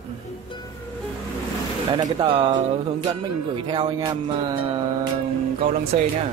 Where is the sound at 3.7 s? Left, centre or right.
Centre.